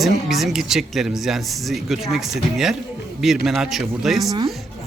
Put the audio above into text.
Bizim gideceklerimiz, yani sizi götürmek istediğim yer bir Menaggio, buradayız.